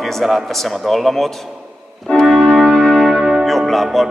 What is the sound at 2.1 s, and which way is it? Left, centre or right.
Organ, left.